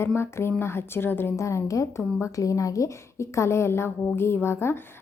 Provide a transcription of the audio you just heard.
ಕ್ರೀಮ್ನ ಹಚ್ಚಿರೋದ್ರಿಂದ ನನಗೆ ತುಂಬ ಕ್ಲೀನಾಗಿ ಈ ಕಲೆ ಎಲ್ಲ ಹೋಗಿ ಇವಾಗ.